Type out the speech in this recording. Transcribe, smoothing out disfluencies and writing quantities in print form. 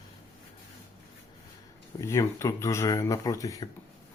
Їм тут дуже на протяги.